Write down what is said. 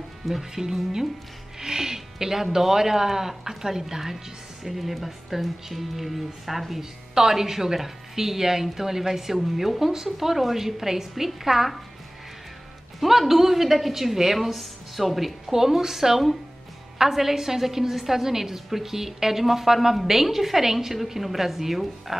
Meu filhinho, ele adora atualidades, ele lê bastante, ele sabe história e geografia, então ele vai ser o meu consultor hoje para explicar uma dúvida que tivemos sobre como são as eleições aqui nos Estados Unidos, porque é de uma forma bem diferente do que no Brasil.